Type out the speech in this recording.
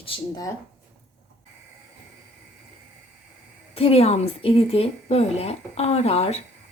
İçinde. Tereyağımız eridi. Böyle ağır ağır.